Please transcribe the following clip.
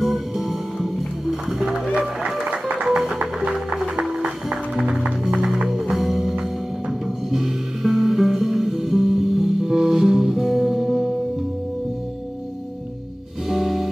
(no speech)